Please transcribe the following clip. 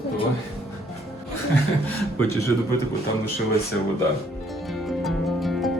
Давай. Хочеш ще допити, бо там лишилася вода.